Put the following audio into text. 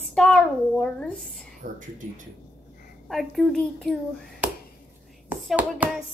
Star Wars. R2-D2. R2-D2. So we're gonna